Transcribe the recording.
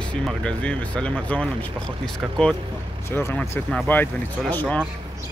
עושים ארגזים וסלי מזון למשפחות נזקקות שלא יכולים לצאת מהבית וניצולי שואה.